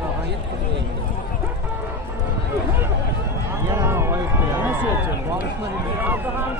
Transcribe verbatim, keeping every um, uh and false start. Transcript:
Yana.